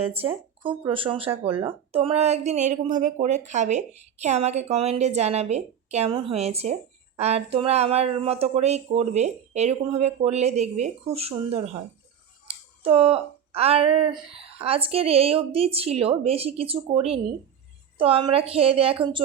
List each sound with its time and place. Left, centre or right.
0.0 s speech: right
12.5 s a sound: right
14.1 s speech: right